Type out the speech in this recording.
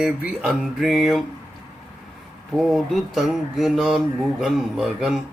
அன்றியும் போது தங்கு நான் முகன் மகன்.